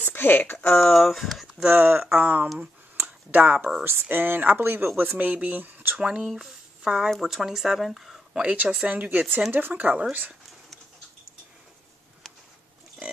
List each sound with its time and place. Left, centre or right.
0.0 s speech: left
0.9 s speech: centre
1.7 s speech: right
3.0 s a sound: right
3.8 s speech: right
5.1 s speech: right
5.9 s speech: centre
8.4 s speech: right
9.5 s speech: right